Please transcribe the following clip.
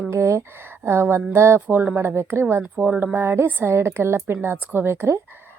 ಹಂಗೆ ಒಂದು ಫೋಲ್ಡ್ ಮಾಡ್ಬೇಕು ರೀ. ಒಂದು ಫೋಲ್ಡ್ ಮಾಡಿ ಸೈಡ್ಗೆಲ್ಲ ಪಿನ್ ಹಚ್ಕೋಬೇಕು ರೀ.